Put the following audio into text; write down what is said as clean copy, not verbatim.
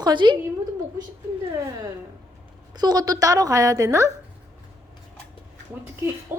어떡하지? 이모도 먹고 싶은데. 소가 또 따러 가야 되나? 어떻게?